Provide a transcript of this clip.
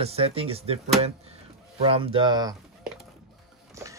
The setting is different from the